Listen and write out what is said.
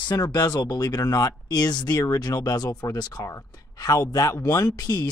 Center bezel, believe it or not, is the original bezel for this car. How that one piece